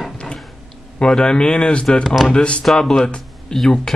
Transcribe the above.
What I mean is that on this tablet you